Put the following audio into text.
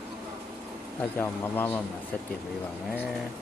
အဲကြောင့်မမမမဆက်တင်ပေးပါမယ်။